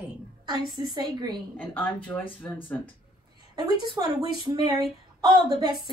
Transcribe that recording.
I'm Susei Green. And I'm Joyce Vincent. And we just want to wish Mary all the best.